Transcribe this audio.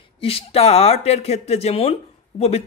স্টার্টের ক্ষেত্রে যেমন উপবৃত্ত।